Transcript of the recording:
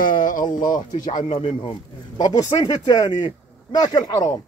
الله تجعلنا منهم. طب والصنف الثاني ماكل حرام.